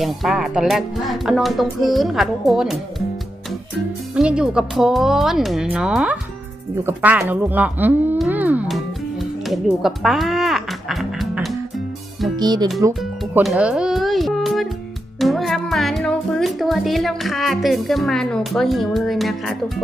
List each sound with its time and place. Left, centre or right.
0.0 s speech: centre
4.1 s speech: centre
6.8 s a sound: centre
12.4 s speech: centre
12.9 s music: centre
15.2 s speech: centre